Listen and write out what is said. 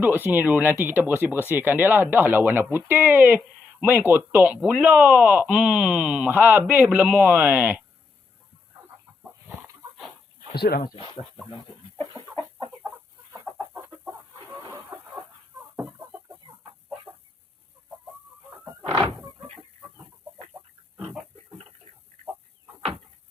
Duduk sini dulu, nanti kita bersih-bersihkan dia lah. Dah lah warna putih. Main kotor pula. Habis berlemoy. Masuklah, masuk. Dah, dah, masuk.